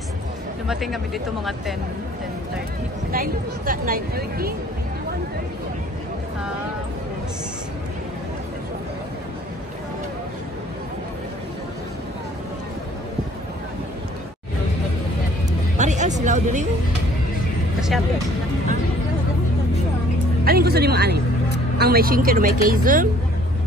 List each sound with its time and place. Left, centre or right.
0.7 s speech: centre
3.1 s speech: right
15.8 s music: right
16.2 s a sound: right
20.4 s speech: right